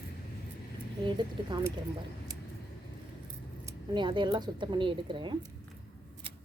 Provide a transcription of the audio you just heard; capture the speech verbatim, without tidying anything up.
எடுத்துகிட்டு காமிக்கிறேன் பாருங்க. இனி அதையெல்லாம் சுத்தம் பண்ணி எடுக்கிறேன்.